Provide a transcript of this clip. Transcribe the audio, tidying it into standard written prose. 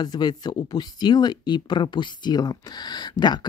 Оказывается, упустила и пропустила. Да,